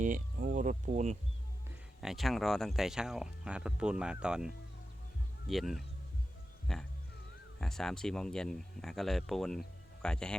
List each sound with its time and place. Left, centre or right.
0.0 s speech: right
2.0 s speech: centre